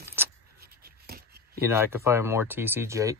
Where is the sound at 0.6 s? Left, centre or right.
Right.